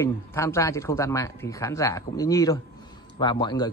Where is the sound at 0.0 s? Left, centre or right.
Centre.